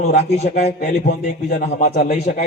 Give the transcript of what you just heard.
રાખી શકાય, ટેલિફોનથી એકબીજાના સમાચાર લઈ શકાય.